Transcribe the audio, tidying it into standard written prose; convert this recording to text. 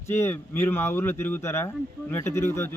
వచ్చి మీరు మా ఊర్లో తిరుగుతారా, నువ్వు ఎట్ట తిరుగుతావు?